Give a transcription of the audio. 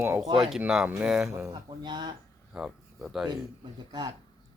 เอาควายกินน้ำแน่ ผักคนยา ครับก็ได้ เป็นบรรยากาศ